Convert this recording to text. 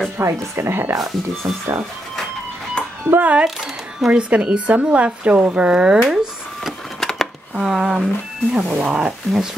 We're probably just gonna head out and do some stuff. But we're just gonna eat some leftovers. We have a lot. There's